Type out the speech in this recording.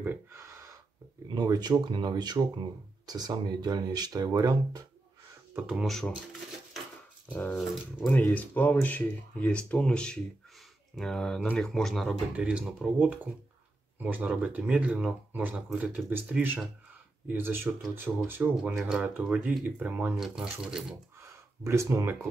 Новичок, не новичок, ну, це самий ідеальний, я вважаю, варіант, тому що вони є плаваючі, є тонущі, на них можна робити різну проводку, можна робити медленно, можна крутити швидше. І за счет цього всього вони грають у воді і приманюють нашу рибу. Блесну ми.